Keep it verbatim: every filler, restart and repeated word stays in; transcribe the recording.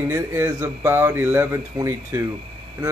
It is about eleven twenty-two, and